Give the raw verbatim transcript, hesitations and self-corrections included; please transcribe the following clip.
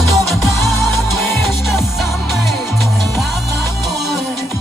Добре, так ми ж те саме, твоя лава.